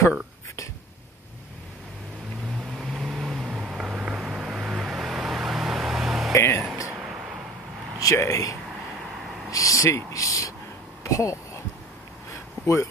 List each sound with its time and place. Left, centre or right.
2.8 s vehicle: centre
6.3 s music: left
8.0 s speech: left
9.5 s a sound: left
11.1 s speech: left
12.6 s a sound: left